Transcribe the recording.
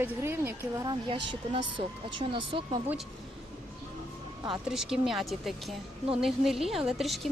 Гривень кілограм ящику на сок. А що на сок, мабуть, трішки м'яті такі. Ну, не гнилі, але трішки.